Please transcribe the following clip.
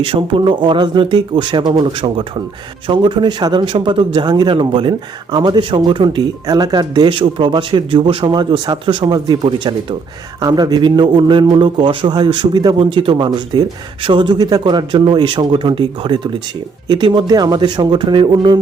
সম্পূর্ণ অরাজনৈতিক ও সেবামূলক সংগঠন। সংগঠনের সাধারণ সম্পাদক জাহাঙ্গীর আলম বলেন, আমাদের সংগঠনটি এলাকার দেশ ও প্রবাসের যুব সমাজ ও ছাত্র সমাজ দিয়ে পরিচালিত। আমরা বিভিন্ন উন্নয়নমূলক ও অসহায় ও সুবিধাবঞ্চিত মানুষদের সহযোগিতা করার জন্য এই সংগঠনটি গড়ে তুলেছি। ইতিমধ্যে আমাদের সংগঠনের উন্নয়ন।